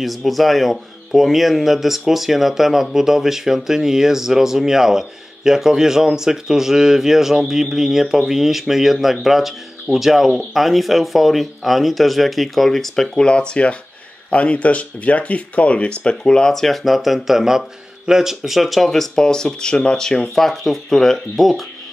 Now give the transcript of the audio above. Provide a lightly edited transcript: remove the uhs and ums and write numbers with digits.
Wzbudzają płomienne dyskusje na temat budowy świątyni, jest zrozumiałe. Jako wierzący, którzy wierzą Biblii, nie powinniśmy jednak brać udziału ani w euforii, ani też w jakichkolwiek spekulacjach, na ten temat, lecz w rzeczowy sposób trzymać się faktów, które Bóg